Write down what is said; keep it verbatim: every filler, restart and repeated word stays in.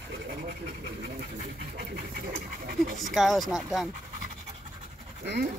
Skylar's not done. Mm?